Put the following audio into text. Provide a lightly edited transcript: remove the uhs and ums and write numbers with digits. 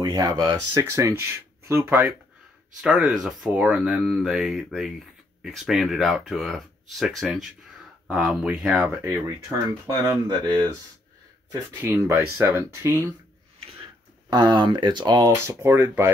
We have a 6-inch flue pipe. Started as a 4 and then they expanded out to a 6-inch. We have a return plenum that is 15 by 17. It's all supported by